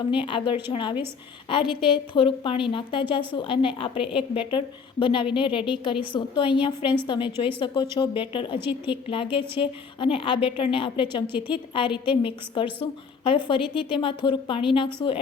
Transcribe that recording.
તમને આગળ જણાવીશ. આ રીતે થોડુંક પાણી નાખતા જઈશું અને આપણે એક બેટર બનાવીને રેડી કરીશું. તો અહીંયા ફ્રેન્ડ્સ, તમે જોઈ શકો છો, બેટર હજી થીક લાગે છે અને આ બેટરને આપણે ચમચીથી આ રીતે મિક્સ કરશું. હવે ફરીથી તેમાં થોડુંક પાણી નાખશું.